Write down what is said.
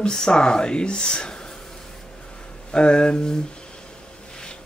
Size.